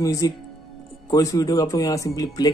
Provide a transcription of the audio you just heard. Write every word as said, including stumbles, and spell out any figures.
Music, कोई सी video को आप लोग यहाँ सिंपली प्ले।